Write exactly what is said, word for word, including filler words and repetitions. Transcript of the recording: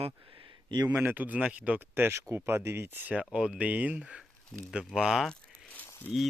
І в мене тут знахідок теж купа, дивіться, один, два. І